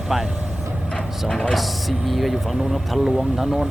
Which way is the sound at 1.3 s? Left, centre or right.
Centre.